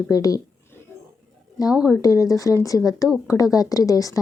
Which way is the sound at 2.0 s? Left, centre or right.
Left.